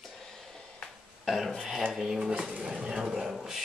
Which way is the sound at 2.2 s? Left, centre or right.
Right.